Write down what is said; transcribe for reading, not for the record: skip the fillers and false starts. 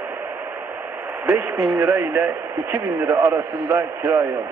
5.000 lira ile 2.000 lira arasında kira.